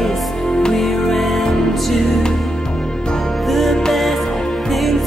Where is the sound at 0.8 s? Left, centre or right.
Centre.